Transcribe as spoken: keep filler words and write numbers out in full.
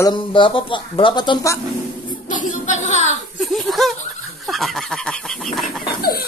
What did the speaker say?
Dalam berapa Pak? Berapa ton Pak? Setengah.